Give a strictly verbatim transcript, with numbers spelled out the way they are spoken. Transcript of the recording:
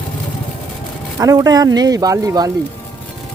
আরে ওটা আর নেই, বালি বালি।